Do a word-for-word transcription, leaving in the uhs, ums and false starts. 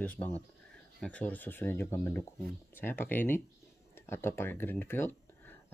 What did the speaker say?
Serius banget. Make sure susunya juga mendukung. Saya pakai ini atau pakai Greenfield.